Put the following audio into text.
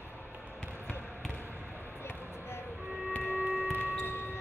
Где у тебя руки?